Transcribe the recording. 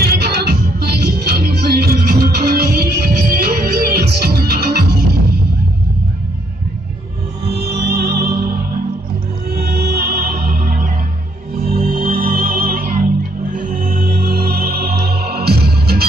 పలికెను పరము పరేశ.